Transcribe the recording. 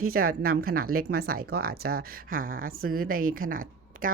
ที่จะนำขนาดเล็กมาใส่ก็อาจจะหาซื้อในขนาด